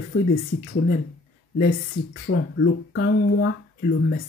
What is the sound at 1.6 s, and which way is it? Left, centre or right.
Speech, left.